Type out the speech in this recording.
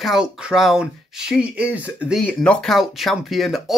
Crown. She is the knockout champion.